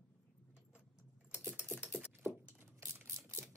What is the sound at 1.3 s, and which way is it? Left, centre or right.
Typing, right.